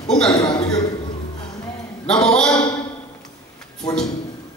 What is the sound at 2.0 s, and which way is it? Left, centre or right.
Speech, centre.